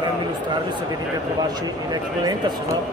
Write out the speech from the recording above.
Illustrarvi se venite a trovarci in Ex Polenta, se no.